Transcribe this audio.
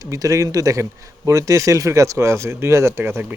ভিতরে কিন্তু দেখেন বডিতে সেলফের কাজ করা আছে, 2000 টাকা থাকবে।